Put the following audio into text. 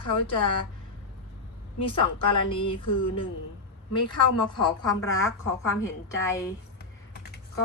เขาจะ มีสองกรณีคือหนึ่งไม่เข้ามาขอความรักขอความเห็นใจ